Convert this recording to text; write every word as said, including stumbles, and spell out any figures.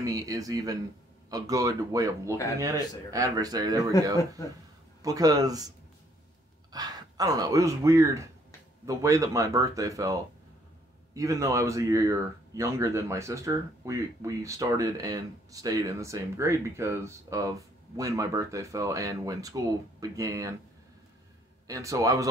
Is even a good way of looking at it. Adversary. Adversary, there we go. Because, I don't know, it was weird the way that my birthday fell. Even though I was a year younger than my sister, we, we started and stayed in the same grade because of when my birthday fell and when school began. And so I was